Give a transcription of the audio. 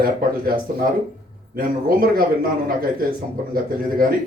ఏర్పాట్లు చేస్తున్నారు. నేను రూమర్గా విన్నాను, నాకైతే సంపూర్ణంగా తెలియదు కానీ.